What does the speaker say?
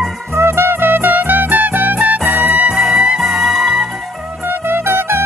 (no speech)